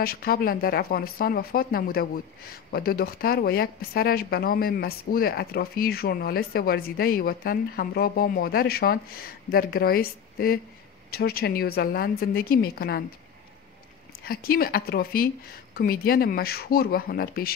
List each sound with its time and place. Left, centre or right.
0.0 s speech: left
14.2 s speech: left